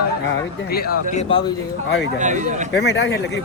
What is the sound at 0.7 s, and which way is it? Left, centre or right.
Speech, left.